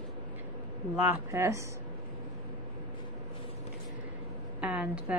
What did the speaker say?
Lapis. And